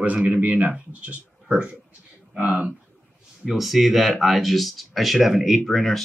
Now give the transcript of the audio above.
Wasn't going to be enough. It's just perfect. You'll see that I should have an apron or